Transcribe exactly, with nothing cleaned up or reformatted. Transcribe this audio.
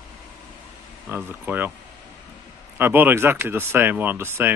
That's the coil. I bought exactly the same one, the same.